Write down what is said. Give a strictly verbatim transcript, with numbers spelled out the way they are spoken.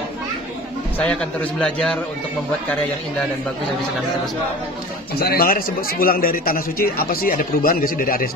Saya akan terus belajar untuk membuat karya yang indah dan bagus yang disenangi sama semua. Bang Aries, sepulang dari Tanah Suci, apa sih ada perubahan gak sih dari Aries?